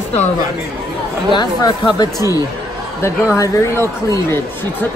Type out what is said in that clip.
Starbucks. We asked for a cup of tea. The girl had very low cleavage. She took